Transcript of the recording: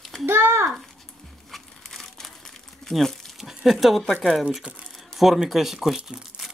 Да. Нет, это вот такая ручка в форме кости.